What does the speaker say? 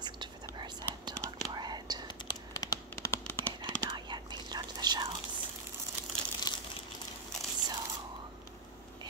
Asked for the person to look for it. It had not yet made it onto the shelves. So.